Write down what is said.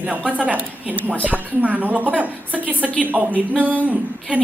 แล้วก็จะแบบเห็นหัวชัดขึ้นมาเนาะเราก็แบบสะกิดสะกิดออกนิดนึงแค่นี้